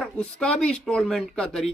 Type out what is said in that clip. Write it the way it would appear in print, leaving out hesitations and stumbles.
उसका भी इंस्टॉलमेंट का तरीका।